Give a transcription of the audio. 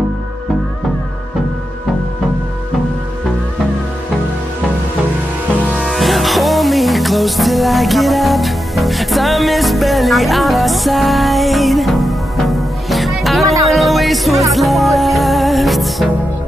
Hold me close till I get up. Time is barely on our side. I don't wanna waste what's left.